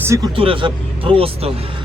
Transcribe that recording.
Всі культури вже просто.